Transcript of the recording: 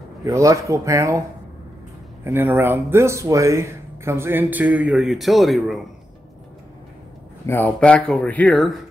Your electrical panel, and then around this way comes into your utility room. Now back over here,